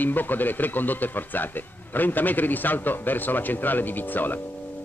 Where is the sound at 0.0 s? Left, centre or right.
Left.